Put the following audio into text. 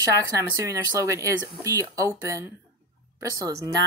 Shocks, and I'm assuming their slogan is Be Open. Bristol is not.